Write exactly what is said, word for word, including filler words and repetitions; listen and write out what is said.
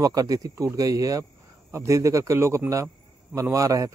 हुआ करती थी, टूट गई है। अब अब धीरे धीरे करके लोग अपना बनवा रहे हैं।